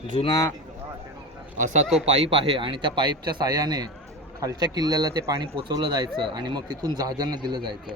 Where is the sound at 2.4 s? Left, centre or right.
Right.